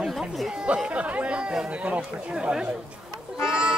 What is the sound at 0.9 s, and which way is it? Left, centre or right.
Speech, right.